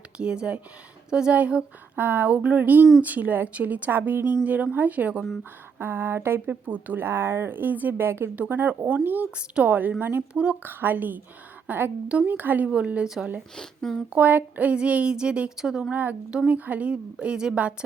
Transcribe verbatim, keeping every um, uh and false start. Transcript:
আটকিয়ে যায়। তো যাই হোক, ওগুলো রিং ছিল অ্যাকচুয়ালি, চাবির রিং যেরকম হয় সেরকম টাইপের পুতুল। আর এই যে ব্যাগের দোকান, আর অনেক স্টল, মানে পুরো খালি, একদমই খালি বললে চলে। কয়েক এই যে এই যে দেখছো তোমরা, একদমই খালি। এই যে বাচ্চা।